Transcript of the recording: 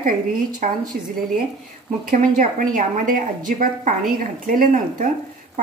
Carry छान शिजलेली आहे. मुख्य म्हणजे आपण यामध्ये अजिबात पाणी घातलेलं नव्हतं.